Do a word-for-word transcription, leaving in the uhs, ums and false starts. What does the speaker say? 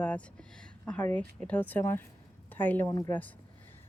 গাছ। আহারে, এটা হচ্ছে আমার থাই লেমন গ্রাস।